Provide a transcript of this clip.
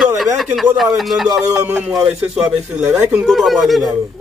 La, pa gen kenn kote w avè nan do avè wè manman w avè sesi avè sela. Pa gen kenn kote w prale la.